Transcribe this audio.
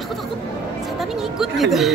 Aku takut setannya ngikut gitu.